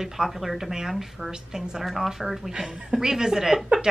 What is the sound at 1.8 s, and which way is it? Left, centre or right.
Speech, centre.